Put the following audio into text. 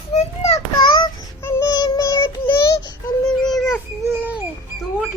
नको आणि मी उठली आणि मी बसले. तू.